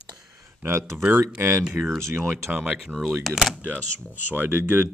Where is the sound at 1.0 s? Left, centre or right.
Right.